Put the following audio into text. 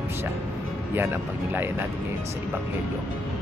Siya. Yan ang pagnilayan natin ngayon sa Ebanghelyo.